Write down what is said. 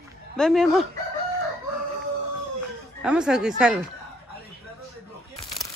Ven, mi amor. Vamos a guisarlo.